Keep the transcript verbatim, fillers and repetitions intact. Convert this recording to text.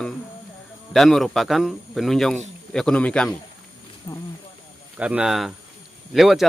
Dan merupakan penunjang ekonomi kami. Karena lewat.